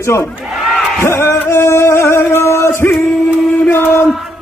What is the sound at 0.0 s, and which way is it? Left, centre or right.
Music, left.